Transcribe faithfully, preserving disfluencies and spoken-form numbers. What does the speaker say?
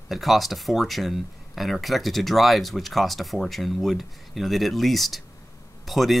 that cost a fortune and are connected to drives which cost a fortune would, you know, they'd at least put in.